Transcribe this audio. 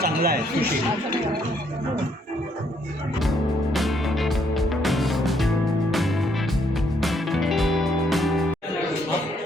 चांगला आहे सुशी.